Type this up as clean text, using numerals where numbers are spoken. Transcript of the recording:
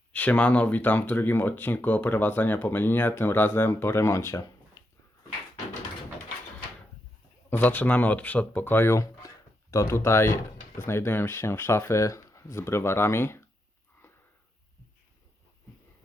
Siemano, witam w drugim odcinku oprowadzania po Melinie, tym razem po remoncie. Zaczynamy od przedpokoju. To tutaj znajdują się szafy z browarami.